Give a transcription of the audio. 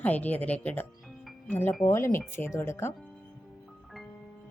അരി അതിലേക്ക് ഇടാം. നല്ലപോലെ മിക്സ് ചെയ്ത് കൊടുക്കാം.